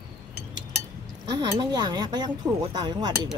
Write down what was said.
อาหารบางอย่างเนี่ยก็ยังถูกกว่าต่างจังหวัดอีกเลย